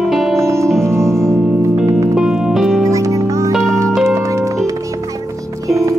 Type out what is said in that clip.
I like Nirvana, Blondie, Vampire Weekend.